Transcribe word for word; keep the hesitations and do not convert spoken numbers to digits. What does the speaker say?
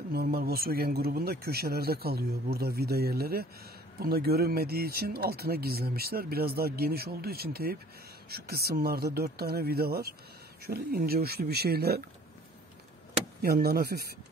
Normal Volkswagen grubunda köşelerde kalıyor burada vida yerleri. Bunda görünmediği için altına gizlemişler. Biraz daha geniş olduğu için teyip şu kısımlarda dört tane vida var. Şöyle ince uçlu bir şeyle yandan hafif.